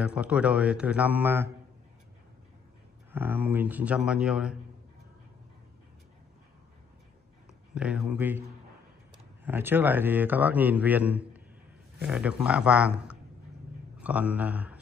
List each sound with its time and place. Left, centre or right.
0.0 s a man's voice: centre
3.1 s a man's voice: centre
7.7 s a man's voice: centre